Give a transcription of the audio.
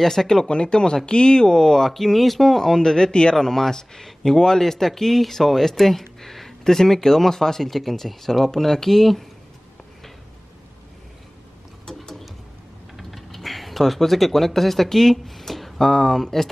Ya sea que lo conectemos aquí o aquí mismo, a donde dé tierra nomás. Igual este aquí, so este sí me quedó más fácil, chéquense. Se lo voy a poner aquí. So, después de que conectas este aquí, este